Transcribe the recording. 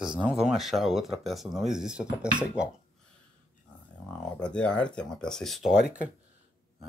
Vocês não vão achar outra peça, não existe outra peça igual. É uma obra de arte, é uma peça histórica.